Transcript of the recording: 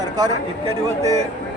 सरकार इतक्या दिवस ते.